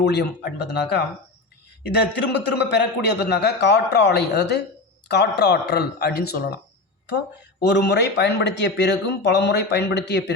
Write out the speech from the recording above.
Petroleum அப்படின்னு பார்த்தீங்கன்னாக்கா இதை திரும்ப திரும்ப பெறக்கூடிய பார்த்தீங்கன்னாக்கா காற்றாலை, அதாவது காற்றாற்றல் அப்படின்னு சொல்லலாம். இப்போ ஒரு முறை பயன்படுத்திய பிறகும் பல முறை பயன்படுத்திய.